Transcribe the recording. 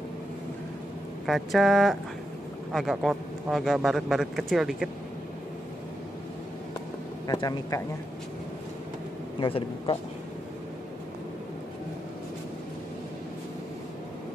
Kaca agak baret-baret kecil dikit. Kaca mikanya nggak usah dibuka.